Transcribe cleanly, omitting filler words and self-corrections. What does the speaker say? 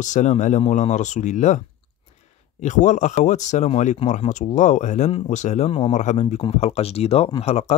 والسلام على مولانا رسول الله. إخوة الأخوات، السلام عليكم ورحمة الله، وأهلا وسهلا ومرحبا بكم في حلقة جديدة من حلقات.